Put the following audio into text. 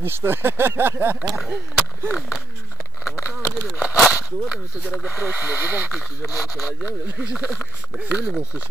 Ничто. На самом деле, с пилотами все гораздо проще, мы в любом случае вернемся на землю. Да все в любом случае.